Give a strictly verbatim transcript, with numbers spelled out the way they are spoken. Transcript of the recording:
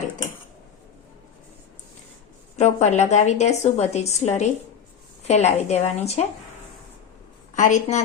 રીતે પ્રોપર લગાવી દેશું, બધી જ સ્લરી ફેલાવી દેવાની છે આ રીતના.